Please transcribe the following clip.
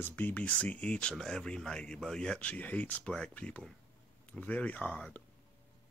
BBC each and every night, but yet she hates black people. Very odd.